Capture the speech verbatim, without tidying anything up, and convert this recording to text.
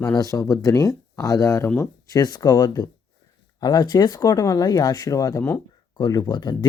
మన స్వబుద్ధిని ఆధారము చేసుకోవద్దు. అలా చేసుకోవటం వల్ల ఈ ఆశీర్వాదము కోల్పోతుంది.